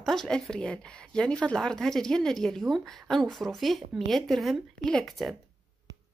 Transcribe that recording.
14000 ريال. يعني في هذا العرض هذا ديالنا ديال اليوم غنوفروا فيه 100 درهم إلى كتاب.